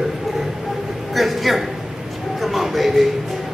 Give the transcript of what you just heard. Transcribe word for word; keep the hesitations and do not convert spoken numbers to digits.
Chris, here. Come on, baby.